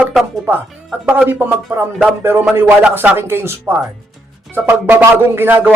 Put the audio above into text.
Magtampo pa at baka di pa magparamdam, pero maniwala ka sa akin, ka-inspired. Sa pagbabagong ginagawa.